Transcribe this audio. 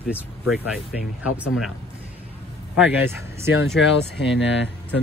This brake light thing helps someone out. All right, guys, see you on the trails, and till